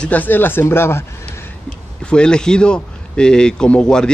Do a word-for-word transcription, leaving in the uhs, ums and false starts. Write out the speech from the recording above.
Él las sembraba. Fue elegido eh, como guardián.